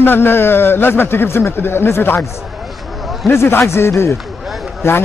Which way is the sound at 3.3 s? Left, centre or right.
Left.